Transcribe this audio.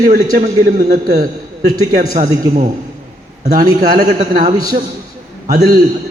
വെളിച്ചമെങ്കിലും നിങ്ങൾക്ക് സൃഷ്ടിക്കാൻ സാധിക്കുമോ? അതാണ് ഈ കാലഘട്ടത്തിന് ആവശ്യം. അതിൽ.